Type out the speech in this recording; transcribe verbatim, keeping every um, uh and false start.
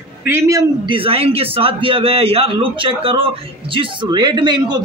Premium design के साथ दिया गया है यार। लुक चेक करो, जिस रेट में इनको।